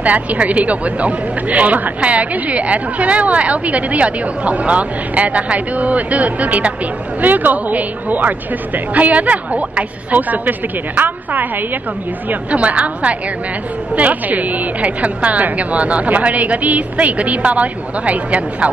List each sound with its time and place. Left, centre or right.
0.0 s a woman's voice: right